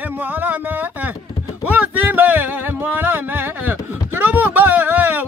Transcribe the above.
Mwana me usime mwana me kirubu.